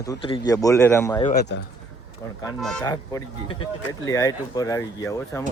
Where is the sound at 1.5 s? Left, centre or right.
Left.